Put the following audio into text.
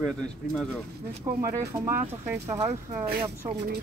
Dan is het prima zo. We komen regelmatig, heeft de Huig ja, op zo'n manier.